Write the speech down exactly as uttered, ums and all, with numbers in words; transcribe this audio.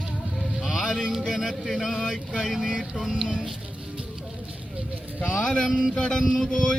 ആലിംഗനത്തിനായി കൈനീട്ടുന്നു. കാലം കടന്നുപോയി.